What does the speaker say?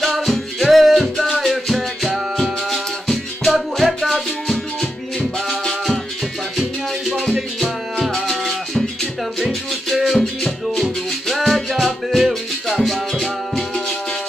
Dá licença eu chegar, trago o recado do Bimba, Fabinha e Valdemar, e também do seu besouro, Fred Abreu estava lá.